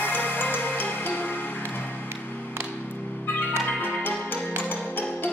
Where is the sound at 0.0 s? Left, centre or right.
Left.